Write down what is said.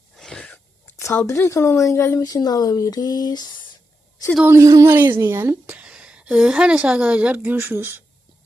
Saldırırken onu engellemek için ne yapabiliriz? Siz de onu yorumlara yazın yani. Her neyse arkadaşlar, görüşürüz.